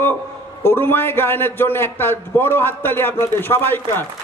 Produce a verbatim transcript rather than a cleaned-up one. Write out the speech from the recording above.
অরুময় গায়নের জন্য একটা বড় হাততালি আপনাদের সবাইকার।